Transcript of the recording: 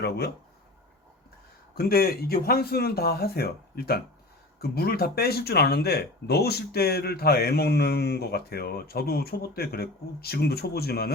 근데 이게 환수는 다 하세요. 일단 그 물을 다 빼실 줄 아는데 넣으실 때를 다 애먹는 것 같아요. 저도 초보 때 그랬고 지금도 초보지만은.